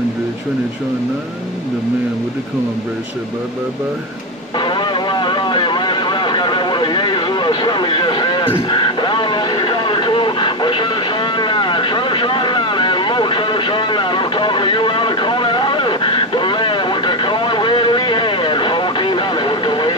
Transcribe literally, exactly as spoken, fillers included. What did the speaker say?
Trinitron nine, the man with the cornbread said bye bye bye. Right, right, right, man. That Ralph got that with a Jesu or something he just said. But I don't know who you're talking to, but Trinitron nine, Trinitron nine, and Mo Trinitron nine. I'm talking to you around the corner, Alice. The man with the cornbread in his hand, fourteen hundred with the way.